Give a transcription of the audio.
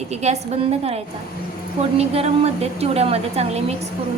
की गॅस बंद करायचा. फोडणी गरममध्ये चिवड्यामध्ये चांगले मिक्स करून.